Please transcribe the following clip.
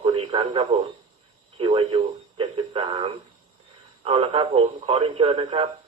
คุณอีกครั้งครับผม QIU 73 เอาละครับผมขอเรียนเชิญนะครับ